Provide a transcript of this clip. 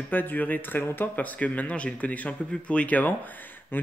Pas durer très longtemps parce que maintenant j'ai une connexion un peu plus pourrie qu'avant. Donc